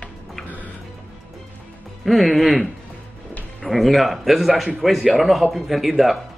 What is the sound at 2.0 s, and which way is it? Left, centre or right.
Speech, centre.